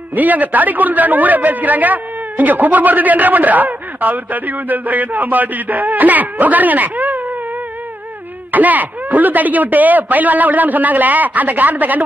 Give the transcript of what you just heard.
நீ அங்க தடி குடுந்தான்னு ஊரே பேசிக்கிறாங்க, இங்க குப்புற படுத்துட்டு என்ன பண்ற? அவர் தடி குந்தாங்க, நான் மாட்டிக்கிட்டேன். அண்ணே உட்காருங்க அண்ணே. அண்ணே, புல்லு தடிக்க விட்டு பயில்வான்லாம் விழுதான்னு சொன்னாங்களே, அந்த காரணத்தை கண்டு.